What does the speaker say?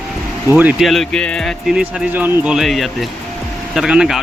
বহুত এতিয়ালৈকে তিনি চাৰিজন গ'লে ইয়াতে, তাৰ কাৰণে গাঁৱত।